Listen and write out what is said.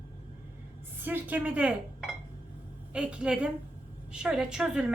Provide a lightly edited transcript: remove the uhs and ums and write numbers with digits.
Sirkemi de ekledim. Şöyle çözülme.